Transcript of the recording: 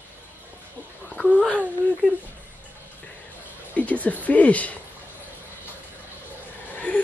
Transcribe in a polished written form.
Oh my god, look at it. It's just a fish.